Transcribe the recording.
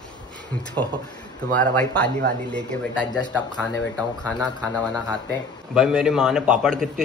तो तुम्हारा भाई पानी वानी लेके बैठा, जस्ट अब खाने बैठा हूँ, खाना वाना खाते हैं। भाई मेरी माँ ने पापड़ कितनी।